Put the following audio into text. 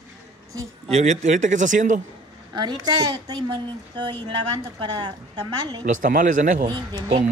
Sí. ¿Y ahorita qué está haciendo? Ahorita estoy lavando para tamales. Los tamales de nejo. Sí, de nejo.